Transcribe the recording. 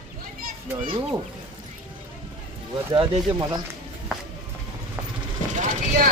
લડ્યું જવા દેજે મને.